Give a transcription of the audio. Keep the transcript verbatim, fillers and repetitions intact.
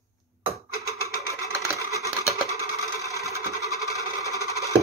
(no speech)